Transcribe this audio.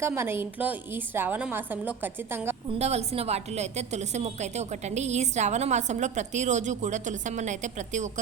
ఇంకా మన ఇంట్లో ఈ శ్రావణ మాసంలో ఖచ్చితంగా ఉండవలసిన వాటిలో అయితే తులసి మొక్క అయితే ఒకటండి. ఈ శ్రావణ మాసంలో ప్రతిరోజు కూడా తులసమ్మని అయితే ప్రతి ఒక్కరు.